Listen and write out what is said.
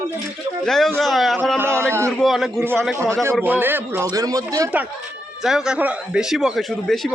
যাই হোক, এখন আমরা অনেক ঘুরবো, অনেক ঘুরবো, অনেক মজা করবো। বলে ব্লগের মধ্যে। থাক। যাই হোক, এখন বেশি বকে, শুধু বেশি।